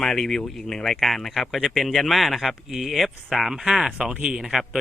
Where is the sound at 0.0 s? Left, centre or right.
Centre.